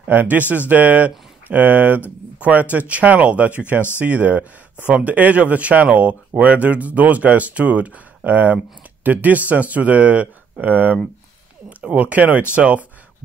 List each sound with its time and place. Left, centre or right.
0.0 s speech: right